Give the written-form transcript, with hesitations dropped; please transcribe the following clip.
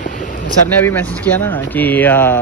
Sir ने अभी message किया ना कि।